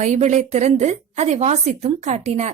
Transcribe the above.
பைபிளை திறந்து அதை வாசித்தும் காட்டினார்.